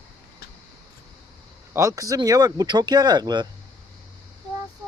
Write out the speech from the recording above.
Al kızım ye bak, bu çok yararlı. Biraz.